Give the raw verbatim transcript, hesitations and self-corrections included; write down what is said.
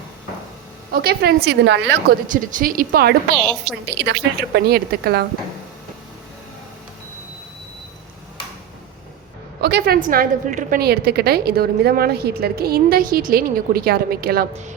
Okay friends, இது நல்லா கொதிச்சிருச்சு. இப்போ அடுப்பை ஆஃப் பண்ணிட்டு இதை ஃபில்டர் பண்ணி எடுத்துக்கலாம். ஓகே ஃப்ரெண்ட்ஸ், நான் இதை ஃபில்டர் பண்ணி எடுத்துக்கிட்டேன். இது ஒரு மிதமான ஹீட்டில் இருக்குது. இந்த ஹீட்லேயே நீங்கள் குடிக்க ஆரம்பிக்கலாம்.